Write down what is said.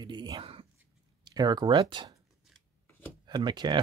Errict Rhett, Ed McCaffrey.